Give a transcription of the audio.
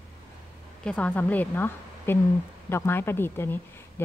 เกสรสำเร็จเนาะเป็นดอกไม้ประดิษฐ์เดี๋ยวนี้